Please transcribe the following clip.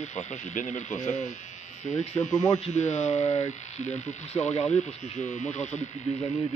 Franchement, j'ai bien aimé le concept. C'est vrai que c'est un peu moi qui l'ai un peu poussé à regarder parce que moi je regarde ça depuis des années.